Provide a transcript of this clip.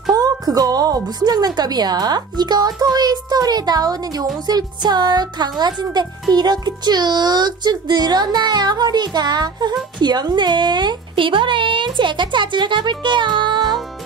그거 무슨 장난감이야? 이거 토이스토리에 나오는 용수철 강아지인데 이렇게 쭉쭉 늘어나요, 허리가. 귀엽네. 이번엔 제가 찾으러 가볼게요.